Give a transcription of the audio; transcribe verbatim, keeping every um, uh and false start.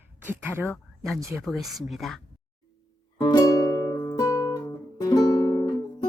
기타로 연주해 보겠습니다.